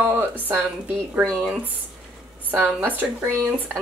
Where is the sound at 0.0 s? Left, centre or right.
Right.